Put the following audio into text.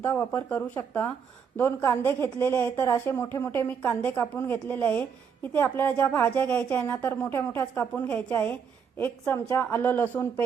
वापर करू शकता. 2 कांदे घेतलेले आहे, तर असे मोठे मोठे मी कांदे कापून घेतलेले आहे. इथे आपल्याला ज्या भाज्या घ्यायच्या आहे ना, तर मोठ्या मोठ्याच कापून घ्यायच्या आहे. 1 चमचा आलं लसूण.